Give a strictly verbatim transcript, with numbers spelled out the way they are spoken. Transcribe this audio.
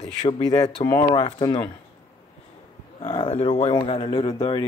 They should be there tomorrow afternoon. Uh, the little white one got a little dirty.